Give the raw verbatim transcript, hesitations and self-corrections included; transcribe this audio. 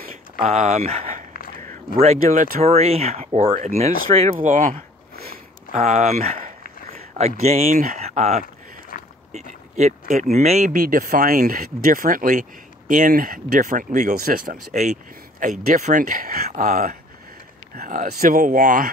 Um, regulatory or administrative law, um, again, uh, it, it may be defined differently in different legal systems. A, a different uh, uh, civil law.